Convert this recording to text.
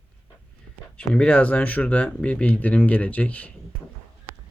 Şimdi birazdan şurada bir bildirim gelecek.